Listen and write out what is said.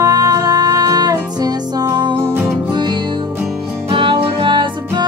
I'd sing a song for you. I would rise above.